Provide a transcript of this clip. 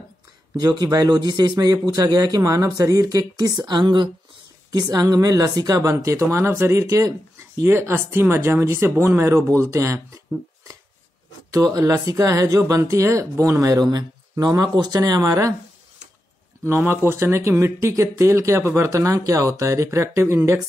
जो कि बायोलॉजी से। इसमें यह पूछा गया है कि मानव शरीर के किस अंग में लसिका बनती है। तो मानव शरीर के ये अस्थि मज्जा में, जिसे बोन मैरो बोलते हैं, तो लसिका है जो बनती है बोन मैरो में। नौवां क्वेश्चन है हमारा, नौवां क्वेश्चन है कि मिट्टी के तेल के अपवर्तनांक क्या होता है, रिफ्रैक्टिव इंडेक्स।